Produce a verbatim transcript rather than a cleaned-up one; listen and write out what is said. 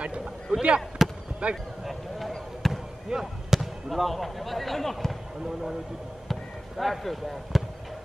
Back. Back.